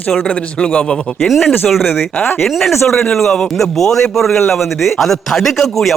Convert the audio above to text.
சொல்றதுன்னு சொல்லுங்க பாப்போம். என்னன்னு சொல்றது? என்னன்னு சொல்றேன்னு சொல்லுங்க பாப்போம். இந்த போதைப் பொருள்கள்ல வந்துட்டு அதை தடுக்கக்கூடிய.